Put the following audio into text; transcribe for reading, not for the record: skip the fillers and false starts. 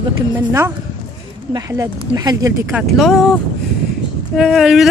كملنا المحل ديال ديكاتلو.